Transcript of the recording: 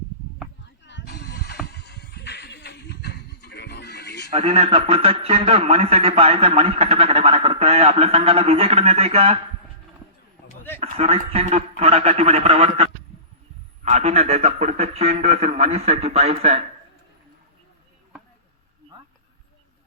अधिनाचा पुढचा चेंडू मनीषसाठी पाहायचा. मनीष कशा प्रकारे मारा करतोय, आपल्या संघाला विजयकडे नेतोय का? सुरेश चेंडू थोडा गतीमध्ये प्रवर्तक. अभिनंदनचा पुढचा चेंडू असेल मनीषसाठी पाहायचा आहे.